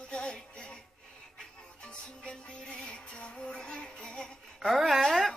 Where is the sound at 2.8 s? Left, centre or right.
Left.